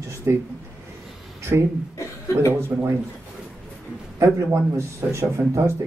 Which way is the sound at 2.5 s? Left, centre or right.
Right.